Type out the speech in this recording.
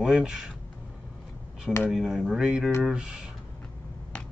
Lynch, 299 Raiders.